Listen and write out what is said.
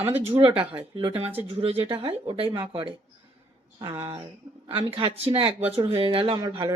আমাদের ঝুড়োটা হয়, লোটে মাছের ঝুড়ো যেটা হয় ওটাই মা করে। আর আমি খাচ্ছি না, 1 বছর হয়ে গেল, আমার ভালো।